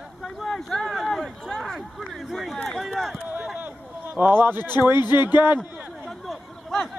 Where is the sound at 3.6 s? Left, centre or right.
Right.